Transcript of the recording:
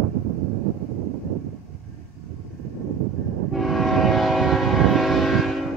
(no speech)